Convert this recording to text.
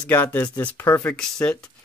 Got this perfect sit.